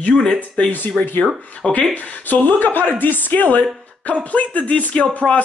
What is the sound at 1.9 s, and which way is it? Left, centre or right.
Speech, left.